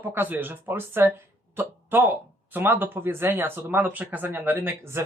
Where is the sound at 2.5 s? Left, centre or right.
Right.